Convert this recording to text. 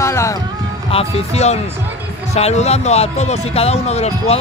La afición saludando a todos y cada uno de los jugadores.